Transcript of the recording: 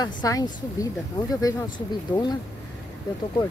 Passar em subida. Onde eu vejo uma subidona, eu tô cortando.